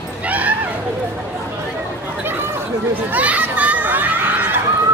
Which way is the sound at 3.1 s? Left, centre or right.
Right.